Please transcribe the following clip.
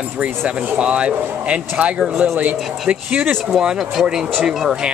375, and Tigerlily, the cutest one according to her